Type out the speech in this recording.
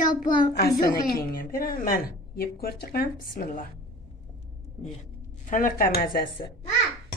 Asana keyinga beraman. Mana, yeb ko'rchi qani, bismillah. Ye. Qanaqa mazasi?